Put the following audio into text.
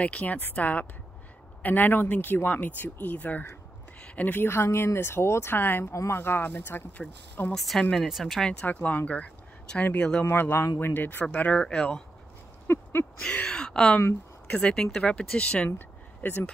I can't stop. And I don't think you want me to either. And if you hung in this whole time, oh my God, I've been talking for almost 10 minutes. I'm trying to talk longer. I'm trying to be a little more long-winded, for better or ill. Because I think the repetition is important.